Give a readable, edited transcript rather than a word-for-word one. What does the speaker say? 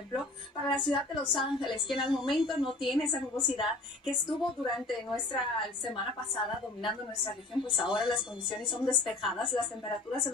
Para la ciudad de Los Ángeles, que en el momento no tiene esa nubosidad que estuvo durante nuestra semana pasada dominando nuestra región, pues ahora las condiciones son despejadas, las temperaturas.